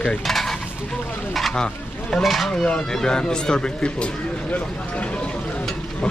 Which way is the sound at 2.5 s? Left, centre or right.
Left.